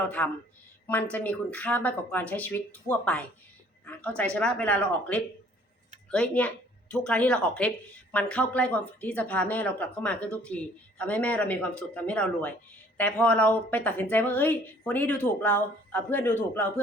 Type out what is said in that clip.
เราทำมันจะมีคุณค่ามากกว่าการใช้ชีวิตทั่วไป เข้าใจใช่ไหมเวลาเราออกคลิป เฮ้ยเนี่ยทุกครั้งที่เราออกคลิป มันเข้าใกล้ความฝันที่จะพาแม่เรากลับเข้ามาขึ้นทุกทีทำให้แม่เรามีความสุขทำให้เรารวย แต่พอเราไปตัดสินใจว่าเฮ้ยคนนี้ดูถูกเราเพื่อนดูถูกเราเพื่อน